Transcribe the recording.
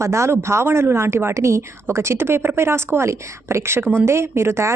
పదాలు, భావనలు లాంటి వాటిని ఒక చిత్తు పేపర్పై రాసుకోవాలి. పరీక్షకు ముందే మీరు తయారు